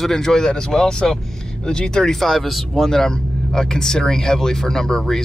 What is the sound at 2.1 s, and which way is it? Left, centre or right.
Speech, centre.